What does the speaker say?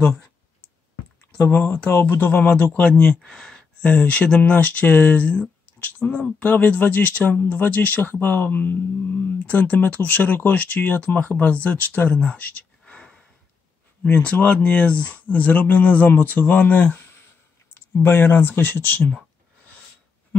Ta obudowa ma dokładnie 17, czy tam no, prawie 20 chyba centymetrów szerokości, a to ma chyba ze 14. Więc ładnie jest zrobione, zamocowane i bajerancko się trzyma.